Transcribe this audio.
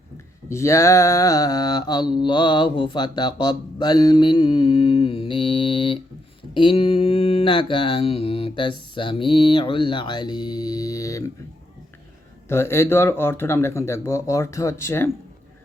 ইয়া আল্লাহু ফাতাকাব্বাল মিন্নি ইন্নাকা আনতাস সামিউল আলিম। তো এই দোয়ার অর্থটা আমরা এখন দেখব। অর্থ হচ্ছে,